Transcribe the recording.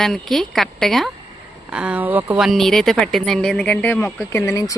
దానికి కరెక్ట్గా ఒక 1 ఇయర్ అయితే పట్టిందండి. ఎందుకంటే మొక్క కింద నుంచి